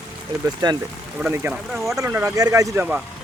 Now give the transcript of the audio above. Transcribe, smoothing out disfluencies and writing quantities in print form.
ഒരു bus stand ഇവിടെ നിൽക്കണം. ഇവിടെ ഹോട്ടലുണ്ടോ? കയറി കഴിച്ചിട്ട് വാ.